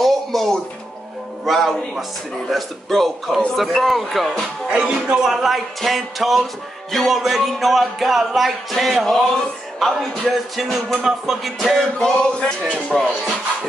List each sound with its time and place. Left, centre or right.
0.0 s music: centre
1.4 s a man's voice: centre
4.6 s music: centre
5.1 s a man's voice: centre
9.0 s a man's voice: centre
12.4 s music: centre